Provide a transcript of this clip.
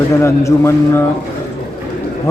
Anjuman.